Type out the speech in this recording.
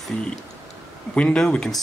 The window, we can